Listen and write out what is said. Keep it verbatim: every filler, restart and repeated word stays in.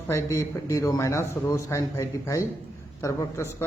Phi d d rho minus rho sine phi d phi, তারপর একটা square.